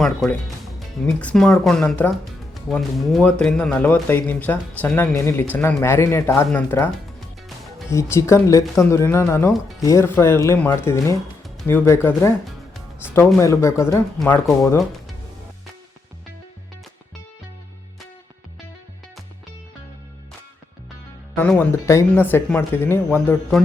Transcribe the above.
ಮಾಡ್ಕೊಳ್ಳಿ. ಮಿಕ್ಸ್ ಮಾಡ್ಕೊಂಡ ನಂತರ ಒಂದು 30ರಿಂದ 45 ನಿಮಿಷ ಚೆನ್ನಾಗಿ ನೆನಿಲಿ. ಚೆನ್ನಾಗಿ ಮ್ಯಾರಿನೇಟ್ ಆದ ನಂತರ ಈ ಚಿಕನ್ ಲೆಗ್ ತಂದೂರಿನ ನಾನು ಏರ್ ಫ್ರೈಯಲ್ಲಿ ಮಾಡ್ತಿದ್ದೀನಿ. ನೀವು ಬೇಕಾದರೆ ಸ್ಟವ್ ಮೇಲೂ ಬೇಕಾದರೆ ಮಾಡ್ಕೋಬೋದು. ನಾನು ಒಂದು ಟೈಮ್ನ ಸೆಟ್ ಮಾಡ್ತಿದ್ದೀನಿ. ಒಂದು.